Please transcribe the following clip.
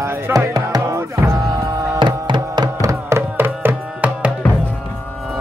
China.